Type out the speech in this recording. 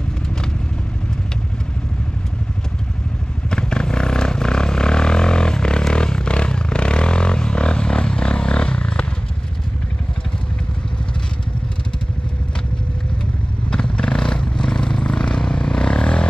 (no speech)